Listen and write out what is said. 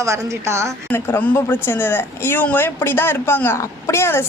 வரைஞ்சிட்டான். எனக்கு ரொம்ப பிடிச்சிருந்தது. இவங்க இப்படி தான் இருப்பாங்க. அப்படியே அதை.